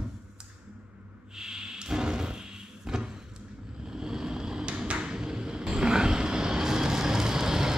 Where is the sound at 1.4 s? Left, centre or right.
Centre.